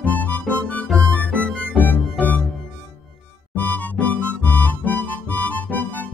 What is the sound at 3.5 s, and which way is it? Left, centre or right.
Music, left.